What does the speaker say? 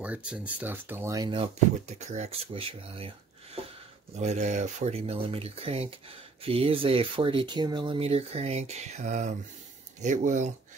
Ports and stuff to line up with the correct squish value with a 40 millimeter crank. If you use a 42 millimeter crank, it will.